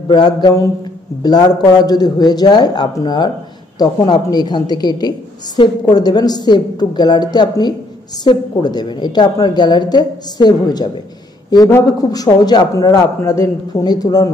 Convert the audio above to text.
Background blur করা যদি হয়ে যায় আপনার, তখন আপনি এখান থেকে এটি সেভ করে দেবেন। সেভ টু গ্যালারিতে আপনি সেভ করে দেবেন, এটা আপনার গ্যালারিতে সেভ হয়ে যাবে। এভাবে খুব সহজে আপনারা আপনাদের ফোনে তোলা।